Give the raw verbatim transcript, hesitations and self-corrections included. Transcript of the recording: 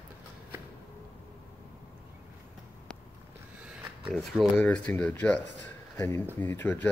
And it's real interesting to adjust, and you need to adjust.